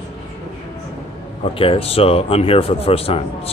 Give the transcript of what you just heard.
Okay, so I'm here for the first time.